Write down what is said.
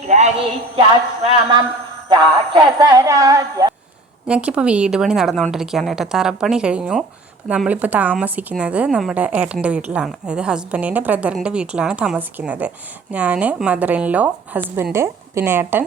ഗ്രഹിച്ചാശ്രമം രാക്ഷസരാജ്യം. ഞങ്ങൾക്കിപ്പോൾ വീട് പണി നടന്നുകൊണ്ടിരിക്കുകയാണ് കേട്ടോ. തറപ്പണി കഴിഞ്ഞു. അപ്പോൾ നമ്മളിപ്പോൾ താമസിക്കുന്നത് നമ്മുടെ ഏട്ടന്റെ വീട്ടിലാണ്. അതായത് ഹസ്ബൻഡിന്റെ ബ്രദറിന്റെ വീട്ടിലാണ് താമസിക്കുന്നത്. ഞാൻ, mother in law, husband, പിന്നെ ഏട്ടൻ.